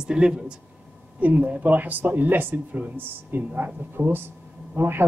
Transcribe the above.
Delivered in there, but I have slightly less influence in that, of course. And I have